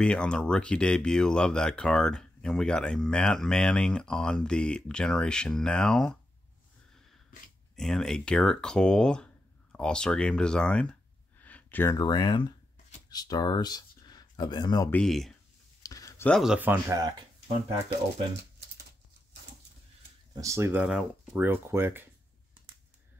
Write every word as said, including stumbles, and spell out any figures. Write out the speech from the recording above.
On the rookie debut. Love that card. And we got a Matt Manning on the Generation Now. And a Gerrit Cole All-Star Game design. Jarren Duran, Stars of M L B. So that was a fun pack. Fun pack to open. Gonna sleeve that out real quick.